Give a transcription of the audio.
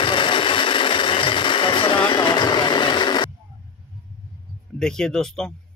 सरसराहट आवाज़ आ रहा है। देखिए दोस्तों।